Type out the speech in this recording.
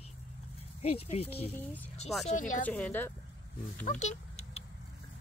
Hey, Spooky. Watch if you put your hand up. Mm-hmm. Okay.